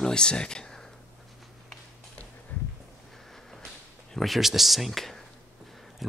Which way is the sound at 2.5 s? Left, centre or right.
Left.